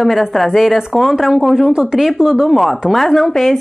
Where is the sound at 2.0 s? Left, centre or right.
Centre.